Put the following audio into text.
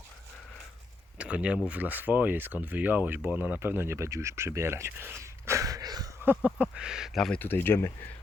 Tylko nie mów dla swojej, skąd wyjąłeś, bo ona na pewno nie będzie już przybierać. Dawaj, tutaj idziemy.